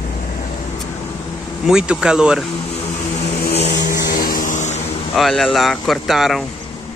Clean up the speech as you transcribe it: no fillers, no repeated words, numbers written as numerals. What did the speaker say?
Muito calor. Olha lá, cortaram.